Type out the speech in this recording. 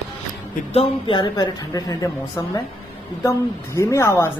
एकदम प्यारे प्यारे ठंडे ठंडे मौसम में एकदम धीमी आवाज।